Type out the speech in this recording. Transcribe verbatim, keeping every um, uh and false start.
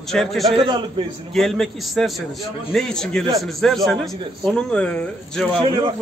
Çerkeş'e gelmek isterseniz, ne için gelirsiniz derseniz onun e, cevabını.